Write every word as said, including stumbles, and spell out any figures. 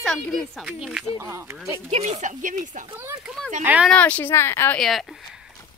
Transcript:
Some, give me some, give me some. Oh, wait, give me some, give me some. Come on, come on. I don't know. She's not out yet.